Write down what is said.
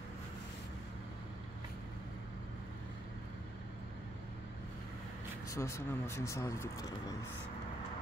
Suasana masih salju juga guys.